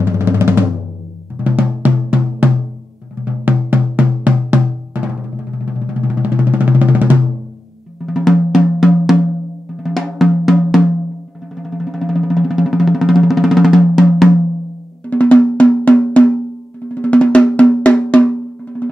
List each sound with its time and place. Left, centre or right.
0.0 s drum: right
3.3 s drum: right
8.0 s drum: centre
11.5 s music: centre
15.0 s drum: centre